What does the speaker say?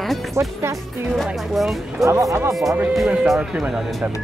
What snacks do you like, Will? I'm a barbecue and sour cream and onion type of